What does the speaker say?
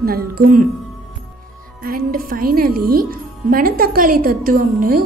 நல்கும். And finally மணத்தக்காளி தத்துவம்னு.